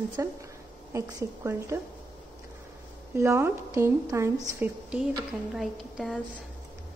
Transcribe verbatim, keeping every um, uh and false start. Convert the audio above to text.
Cancel. X equal to log ten times fifty, we can write it as.